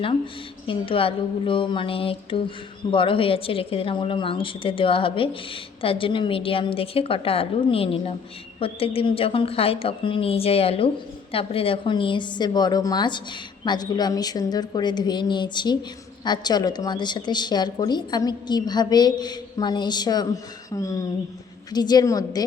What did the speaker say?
কিন্তু আলুগুলো মানে একটু বড় হয়ে যাচ্ছে, রেখে দিলাম, ওগুলো মাংসতে দেওয়া হবে, তার জন্য মিডিয়াম দেখে কটা আলু নিয়ে নিলাম। প্রত্যেক দিন যখন খাই তখনই নিয়ে যাই আলু। তারপরে দেখো নিয়ে এসছে বড় মাছ, মাছগুলো আমি সুন্দর করে ধুয়ে নিয়েছি। আর চলো তোমাদের সাথে শেয়ার করি আমি কিভাবে মানে এসব ফ্রিজের মধ্যে।